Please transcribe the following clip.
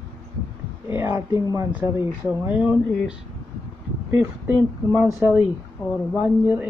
Eh ating monthsary. So ngayon is 15th monthsary or 1 year.